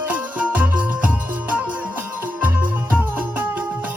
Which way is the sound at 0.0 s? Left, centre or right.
Right.